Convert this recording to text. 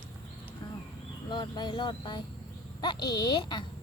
อ้าวรอดไปรอดไป ตาเอ๋อะ